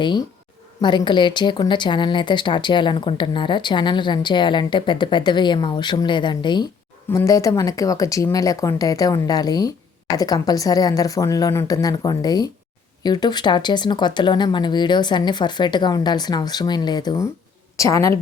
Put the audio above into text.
మరి ఇంకా లేట్ చేయకుండా ఛానల్ని అయితే స్టార్ట్ చేయాలనుకుంటున్నారా? ఛానల్ రన్ చేయాలంటే పెద్ద పెద్దవి ఏం అవసరం లేదండి. ముందైతే మనకి ఒక జీమెయిల్ అకౌంట్ అయితే ఉండాలి. అది కంపల్సరీ అందరి ఫోన్లోనే ఉంటుందనుకోండి. యూట్యూబ్ స్టార్ట్ చేసిన కొత్తలోనే మన వీడియోస్ అన్నీ పర్ఫెక్ట్గా ఉండాల్సిన అవసరం ఏం లేదు. ఛానల్.